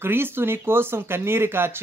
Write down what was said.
క్రీస్తు నీ కోసం కన్నీరు కార్చి.